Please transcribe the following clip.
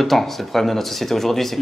Le temps, c'est le problème de notre société aujourd'hui, c'est